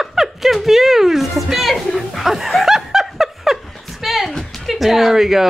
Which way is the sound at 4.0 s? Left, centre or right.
Centre.